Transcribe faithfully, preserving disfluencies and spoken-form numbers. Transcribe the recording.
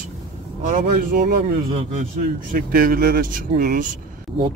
Arabayı zorlamıyoruz arkadaşlar. Yüksek devirlere çıkmıyoruz.